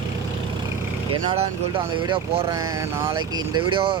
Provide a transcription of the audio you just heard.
என்னடான்னு சொல்லிட்டு அந்த வீடியோ போடுறேன் நாளைக்கு. இந்த வீடியோ.